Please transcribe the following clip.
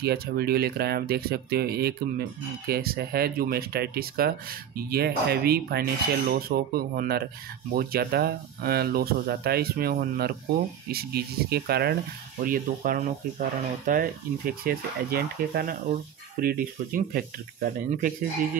ही अच्छा वीडियो लेकर आए। आप देख सकते हो एक केस है जो मैस्टाइटिस का, ये heavy financial loss of owner, बहुत ज़्यादा लॉस हो जाता है इसमें ओनर को इस डिजीज़ के कारण। और ये दो कारणों के कारण होता है, इन्फेक्शियस एजेंट के कारण और प्रीडिस्पोजिंग फैक्टर के कारण। Infectious disease.